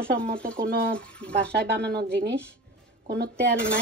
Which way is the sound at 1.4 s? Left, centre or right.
Right.